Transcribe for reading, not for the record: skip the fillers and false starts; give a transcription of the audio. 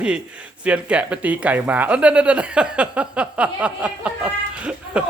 ที่เซียนแกะไปตีไก่มาเออเด้อ